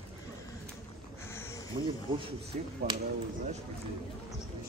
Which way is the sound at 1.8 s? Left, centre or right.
Centre.